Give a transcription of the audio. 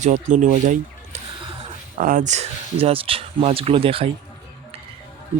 যত্ন নেওয়া যায়। আজ জাস্ট মাছগুলো দেখাই।